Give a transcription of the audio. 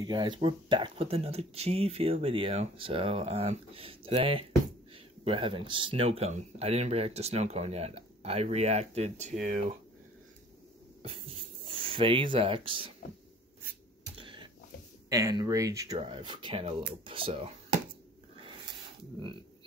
You guys, we're back with another G Fuel video. So, today we're having Snowcone. I didn't react to Snowcone yet. I reacted to Phase X and Rage Drive Cantaloupe. So,